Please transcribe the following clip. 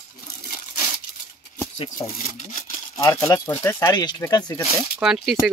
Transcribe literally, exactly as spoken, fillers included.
Six five zero ಆರು colours ಬರುತ್ತೆ. ಸ್ಯಾರಿ ಎಷ್ಟು ಬೇಕಂತ ಸಿಗುತ್ತೆ. ಕ್ವಾಂಟಿಟಿ.